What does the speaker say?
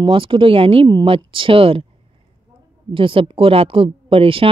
Mosquito यानी मच्छर, जो सबको रात को परेशान।